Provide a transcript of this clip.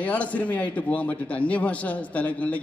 മലയാള സിനിമയായിട്ട് പോകാൻ പറ്റട്ടെ, അന്യഭാഷ സ്ഥലങ്ങളിലേക്ക്.